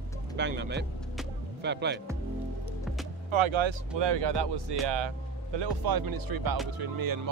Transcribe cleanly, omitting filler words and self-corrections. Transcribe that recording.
Bang that, mate. Fair play. All right, guys. Well, there we go. That was the little 5-minute street battle between me and